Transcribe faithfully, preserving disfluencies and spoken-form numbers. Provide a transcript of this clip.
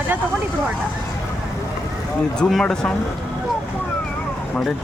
ರಜಾ ತಗೊಂಡು ಇಬ್ರು ಹೊರಟ. ನೀ ಜೂಮ್ ಮಾಡು, ಸೌಂಡ್ ಮಾಡಿ.